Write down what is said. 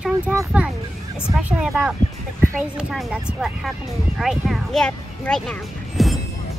Trying to have fun, especially about the crazy time that's what happening right now. Yeah, right now.